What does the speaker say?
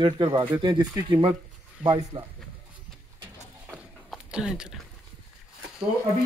करवा देते हैं, जिसकी कीमत 22 लाख है। चलें चलें। तो अभी।